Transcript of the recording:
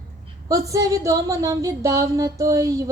Оце відомо нам віддавна той.